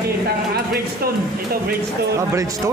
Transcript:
Bridgestone. Ito Bridgestone. Ah, Bridgestone.